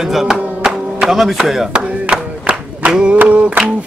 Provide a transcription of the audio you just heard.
Nzambe. Kanga miso ya.